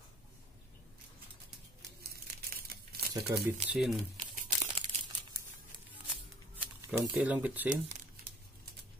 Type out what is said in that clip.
Saka bitsin. Kaunti lang bitsin.